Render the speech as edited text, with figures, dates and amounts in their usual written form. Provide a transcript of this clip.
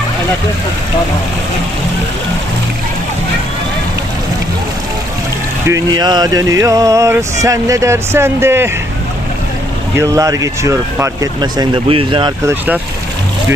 Dünya dönüyor sen ne dersen de. Yıllar geçiyor fark etmesen de. Bu yüzden arkadaşlar.